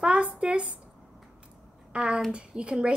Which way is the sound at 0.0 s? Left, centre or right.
Centre.